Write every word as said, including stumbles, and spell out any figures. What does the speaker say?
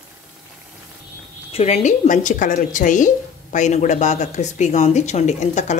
చూడండి, మంచి కలర్ వచ్చాయి. పైన కూడా బాగా క్రిస్పీగా ఉంది. చూడండి ఎంత కలర్.